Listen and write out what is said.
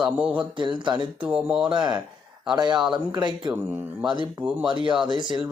சமூகத்தில் தனித்துவமான அடையாளம் கிடைக்கும். மதிப்பு, மரியாதை, செல்வாக்கு.